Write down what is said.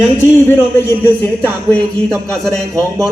ยงที่พี่น้องได้ยินคือเสียงจากเวทีทำการแสดงของหมอ